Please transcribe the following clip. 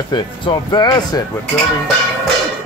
So Burr said we're building.